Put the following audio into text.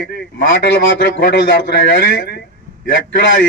మాటలు మాత్రం కోటలు దాటుతున్నాయి కానీ ఎక్కడా.